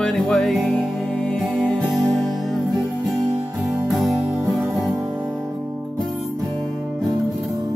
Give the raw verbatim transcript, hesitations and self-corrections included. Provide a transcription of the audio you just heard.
Anyway.